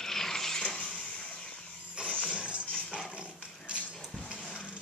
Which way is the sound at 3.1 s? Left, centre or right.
Right.